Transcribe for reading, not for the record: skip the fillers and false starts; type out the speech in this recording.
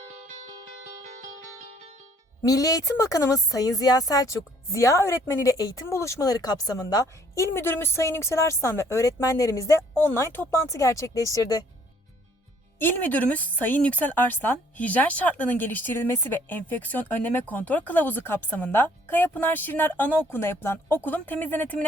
Milli Eğitim Bakanımız Sayın Ziya Selçuk, Ziya Öğretmen ile eğitim buluşmaları kapsamında İl Müdürümüz Sayın Yüksel Arslan ve öğretmenlerimizle online toplantı gerçekleştirdi. İl Müdürümüz Sayın Yüksel Arslan, hijyen şartlarının geliştirilmesi ve enfeksiyon önleme kontrol kılavuzu kapsamında Kayapınar Şiriner Anaokulu'nda yapılan okulun temiz denetimine